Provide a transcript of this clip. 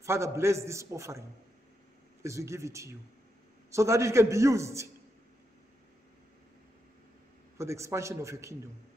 Father, bless this offering as we give it to you, so that it can be used for the expansion of your kingdom.